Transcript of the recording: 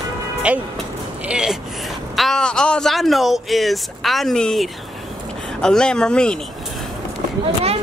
Hey, all I know is I need a Lamborghini.